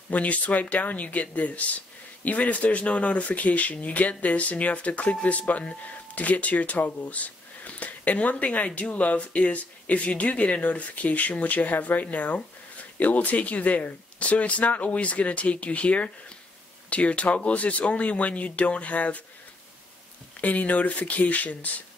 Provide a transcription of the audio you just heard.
When you swipe down, you get this. Even if there's no notification, you get this, and you have to click this button to get to your toggles. And one thing I do love is if you do get a notification, which I have right now, it will take you there. So it's not always going to take you here to your toggles. It's only when you don't have any notifications.